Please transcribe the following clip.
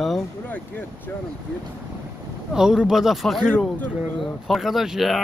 Ulan git canım git. Avrupa'da fakir olduk. Arkadaş ya.